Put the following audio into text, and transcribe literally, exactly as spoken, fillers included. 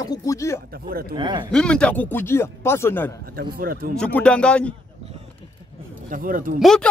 Kukujia. Atafura tumbo. Mimi nitakukujia personally. Atakufura tumbo. Sikudanganyi. Atafura tumbo. Mtu.